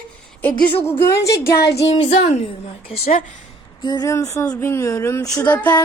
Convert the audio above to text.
Ege Şok'u görünce geldiğimizi anlıyorum arkadaşlar. Görüyor musunuz bilmiyorum. Şurada.